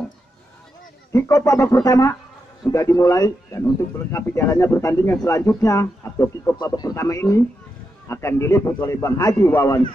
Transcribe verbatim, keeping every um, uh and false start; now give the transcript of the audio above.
Kick off babak pertama sudah dimulai, dan untuk melengkapi jalannya pertandingan selanjutnya atau kick off babak pertama ini akan diliput oleh Bang Haji Wawan.